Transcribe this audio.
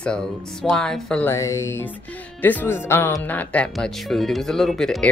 So swai fillets. This was not that much food. It was a little bit of